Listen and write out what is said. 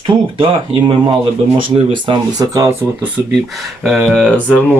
Штук, да, і ми мали би можливість там заказувати собі зерно.